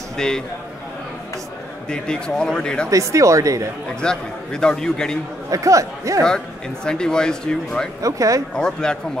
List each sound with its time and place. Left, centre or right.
0.2 s speech: centre
1.9 s speech: centre
2.9 s speech: right
4.0 s speech: centre
5.5 s speech: right
6.2 s speech: centre
8.0 s speech: right
8.5 s speech: centre